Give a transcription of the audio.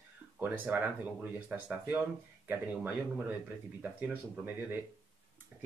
Con ese balance concluye esta estación, que ha tenido un mayor número de precipitaciones, un promedio de